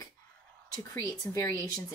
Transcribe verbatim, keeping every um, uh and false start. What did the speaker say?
To create some variations.